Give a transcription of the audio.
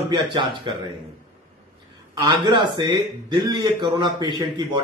रुपया चार्ज कर रहे हैं। आगरा से दिल्ली एक कोरोना पेशेंट की बॉडी।